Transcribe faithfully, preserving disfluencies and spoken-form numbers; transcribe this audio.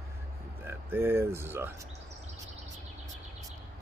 Keep that there. This is a